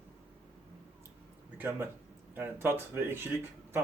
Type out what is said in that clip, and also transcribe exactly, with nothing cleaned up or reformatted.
Mükemmel. Yani tat ve ekşilik tam.